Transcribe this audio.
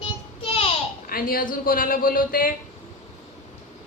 आणि अजून कोणाला बोलवते?